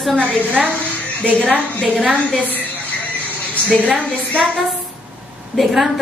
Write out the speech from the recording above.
Persona de grandes datas, de gran.